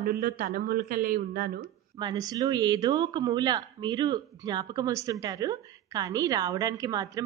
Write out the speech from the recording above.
పనుల్లో తలమునకలై ఉన్నాను. మనసులో ఏదో ఒక మూల మీరు జ్ఞాపకం వస్తుంటారు. కానీ రావడానికి మాత్రం.